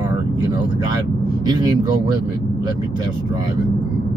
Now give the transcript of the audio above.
You know, the guy, he didn't even go with me. Let me test drive it.